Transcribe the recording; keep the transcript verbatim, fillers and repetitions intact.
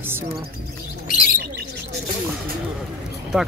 Все. Так.